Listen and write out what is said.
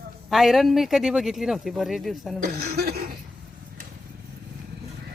Iron मी कधी बघितली नव्हती, बरेच दिवसांनी बघितली.